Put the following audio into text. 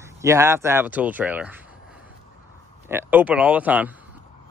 You have to have a tool trailer. Open all the time.